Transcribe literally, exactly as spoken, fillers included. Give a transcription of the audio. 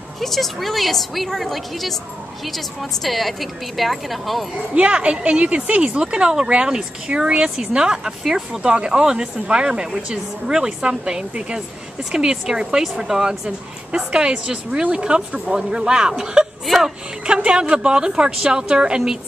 He's just really a sweetheart. Like he just he just wants to, I think, be back in a home. Yeah, and, and you can see he's looking all around. He's curious. He's not a fearful dog at all in this environment, which is really something because this can be a scary place for dogs. And this guy is just really comfortable in your lap. Yeah. So come down to the Baldwin Park Shelter and meet